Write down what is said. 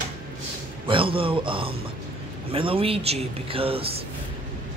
Well, though, I made Luigi because.